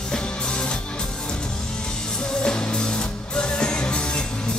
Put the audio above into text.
But it ain't.